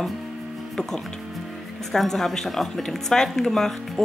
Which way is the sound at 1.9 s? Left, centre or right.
Centre.